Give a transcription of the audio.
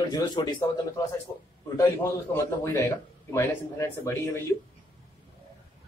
और जीरो छोटी, इसका मतलब मैं थोड़ा सा इसको उल्टा लिखूंगा तो इसका मतलब वही रहेगा कि माइनस इन्फिनाइट से बड़ी है वैल्यू।